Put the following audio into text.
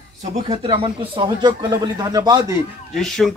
ସବୁ କ୍ଷେତ୍ରରେ ଆମମାନଙ୍କୁ ସହଯୋଗ କଲ ବୋଲି ଧନ୍ୟବାଦ ଦେଇ ଯୀଶୁଙ୍କ।